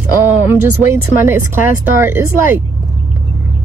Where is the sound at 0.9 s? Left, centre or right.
Centre.